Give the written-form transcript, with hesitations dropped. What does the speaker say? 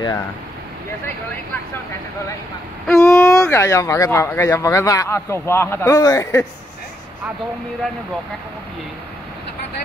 Ya. Biasanya golek klakson, biasa golek Pak. Kaya banget, Pak. Kaya banget, Pak. Adoh banget. Wes. Adoh wong mirane bokek kok piye?